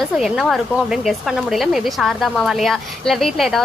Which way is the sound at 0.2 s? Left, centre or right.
Centre.